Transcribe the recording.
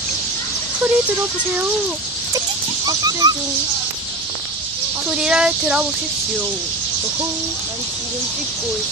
소리 들어보세요. 확대 중. 소리를 들어보십시오. 오호. 난 지금 찍고 있어.